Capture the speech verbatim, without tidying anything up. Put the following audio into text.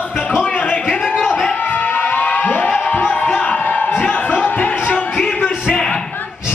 今夜の池袋フェス盛り上がってますか？じゃあそのテンションキープして。